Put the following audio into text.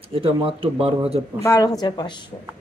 এটা মাত্র 12,500। 12,500।